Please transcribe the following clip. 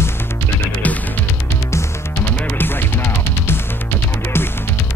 I'm a nervous wreck now. I told you everything.